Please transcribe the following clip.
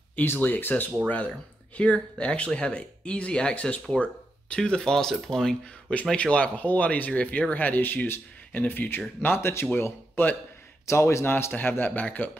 Easily accessible rather. Here, they actually have an easy access port to the faucet plumbing, which makes your life a whole lot easier if you ever had issues in the future. Not that you will, but it's always nice to have that backup.